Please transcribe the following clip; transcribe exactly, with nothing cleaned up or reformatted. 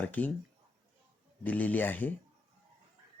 Parking दिलेली आहे.